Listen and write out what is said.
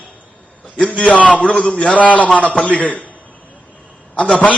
India முழுவதும் ஏராளமான பள்ளிகள். அந்த பள்ளி.